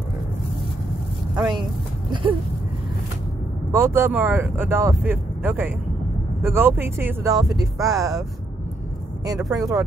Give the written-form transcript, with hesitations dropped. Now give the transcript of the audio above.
I mean, both of them are $1.50. Okay, the Gold PT is $1.55, and the Pringles are.